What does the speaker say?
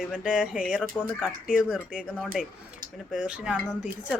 ഇവന്റെ ഹെയറൊക്കെ ഒന്ന് കട്ട് ചെയ്ത് നിർത്തിയേക്കുന്നോണ്ടേ പിന്നെ പേർഷ്യനാണെന്നൊന്നും തിരിച്ചറിയാം.